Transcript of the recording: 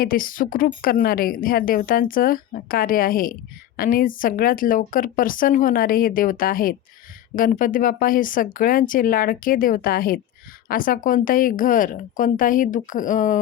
ते सुखरूप करणारे ह्या देवतांचं कार्य आहे आणि सगळ्यात लवकर प्रसन्न होणारे हे देवता आहेत. गणपती बाप्पा हे सगळ्यांचे लाडके देवता आहेत. असा कोणताही घर, कोणताही दुःख.